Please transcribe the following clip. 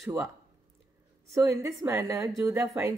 So in this manner, Judah finds